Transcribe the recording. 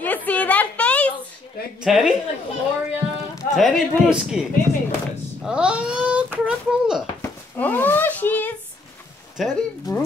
You see that face? Teddy? Gloria. Tedy Bruschi. Oh, crapola. Oh, she's. Tedy Bruschi.